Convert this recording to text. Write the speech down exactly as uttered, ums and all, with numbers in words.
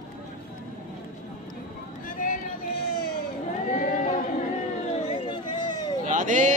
Radhe.